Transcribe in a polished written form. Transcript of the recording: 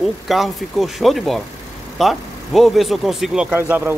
O carro ficou show de bola, tá? Vou ver se eu consigo localizar para